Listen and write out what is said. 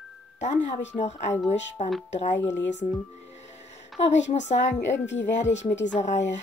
Dann habe ich noch I Wish Band 3 gelesen. Aber ich muss sagen, irgendwie werde ich mit dieser Reihe